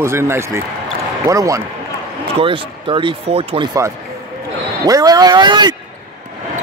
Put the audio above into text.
Goes in nicely. 1-1. Score is 34-25. Wait, wait, wait, wait, wait!